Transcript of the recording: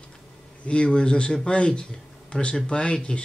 И вы засыпаете, просыпаетесь.